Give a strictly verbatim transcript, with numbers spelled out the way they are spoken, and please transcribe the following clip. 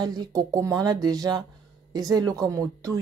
Kokoma wana déjà eza eloko ya motu.